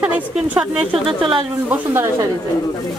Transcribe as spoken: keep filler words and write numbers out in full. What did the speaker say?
Screenshot নিয়ে সোজা চলে আসবেন বসুন্ধরা শাড়িতে।